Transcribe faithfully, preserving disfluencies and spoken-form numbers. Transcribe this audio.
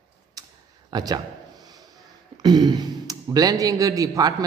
अच्छा, blending department.